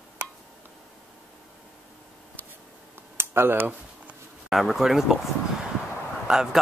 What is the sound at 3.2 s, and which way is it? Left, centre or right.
Speech, right.